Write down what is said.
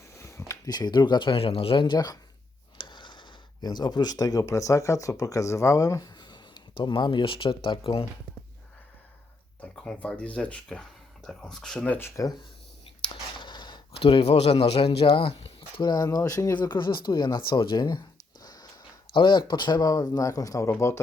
Dzisiaj druga część o narzędziach. Więc oprócz tego plecaka, co pokazywałem, to mam jeszcze taką walizeczkę, taką skrzyneczkę, w której wożę narzędzia, które no, się nie wykorzystuje na co dzień, ale jak potrzeba na jakąś tam robotę.